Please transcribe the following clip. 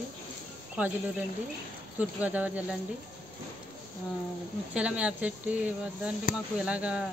కాజులూరు అండి, తూర్పుగోదావరి జిల్లా అండి. ముత్యాలమ్మ యాప చెట్టు వద్ద అంటే మాకు ఇలాగా.